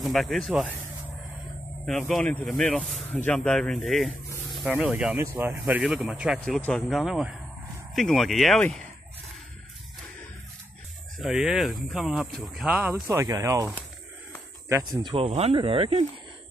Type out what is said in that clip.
Come back this way. And I've gone into the middle and jumped over into here. But I'm really going this way. But if you look at my tracks, it looks like I'm going that way. Thinking like a yowie. So yeah, I'm coming up to a car. Looks like a old Datsun 1200, I reckon.